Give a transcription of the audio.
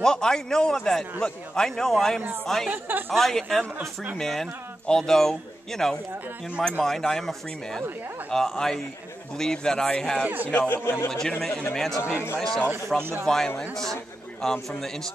Well, I know that. Look, I know I am a free man, although, you know, in my mind I am a free man. I believe that I have, you know, am legitimate in emancipating myself from the violence, from the